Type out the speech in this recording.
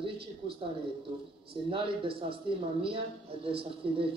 Arricit cust'aneddu, sinnali de sa stima mia e de sa.